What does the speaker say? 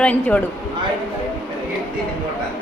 જોડું.